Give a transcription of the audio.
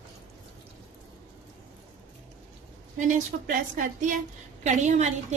मैंने इसको प्रेस कर दिया, कढ़ी हमारी।